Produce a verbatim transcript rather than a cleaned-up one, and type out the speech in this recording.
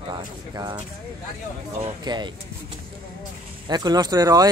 Simpatica. Ok. Ecco il nostro eroe.